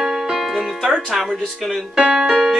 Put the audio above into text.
And then the third time we're just going to do